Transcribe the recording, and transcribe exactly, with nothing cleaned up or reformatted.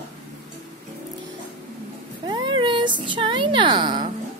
Where is China?